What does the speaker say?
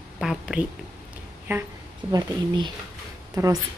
pabrik ya, seperti ini. Terus.